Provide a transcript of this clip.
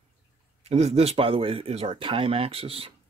And this, by the way, is our time axis.